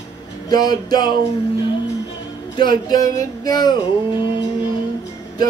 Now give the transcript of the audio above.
Da down, da da da down.